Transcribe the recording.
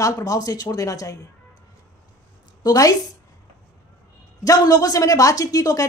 प्रभाव से छोड़ देना चाहिए। तो गाइस, जब उन लोगों से मैंने बातचीत की तो कहते